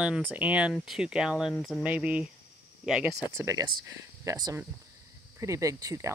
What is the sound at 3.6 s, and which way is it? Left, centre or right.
Speech, right.